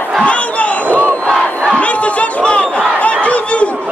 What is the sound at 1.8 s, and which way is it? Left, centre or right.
Chatter, left.